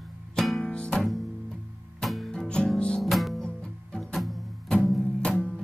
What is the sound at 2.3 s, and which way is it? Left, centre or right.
Music, centre.